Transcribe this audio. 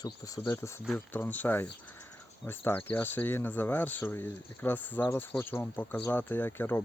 Посадити собі в траншею. Ось так, я ще її не завершив і якраз зараз хочу вам показати, як я роблю.